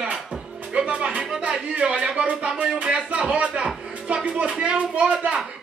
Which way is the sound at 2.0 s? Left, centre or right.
Centre.